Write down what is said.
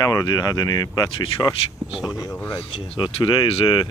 Camera didn't have any battery charge. Oh, yeah, all right, yeah. So today is a